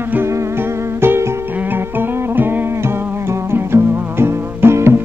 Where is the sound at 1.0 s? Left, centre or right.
Right.